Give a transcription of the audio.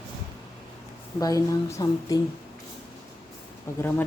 Buy ng something. Pag.